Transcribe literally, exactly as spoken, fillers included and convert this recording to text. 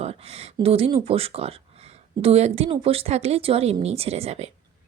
দুদিন উপোস কর, দু একদিন উপোস থাকলে জ্বর এমনিই ছেড়ে যাবে।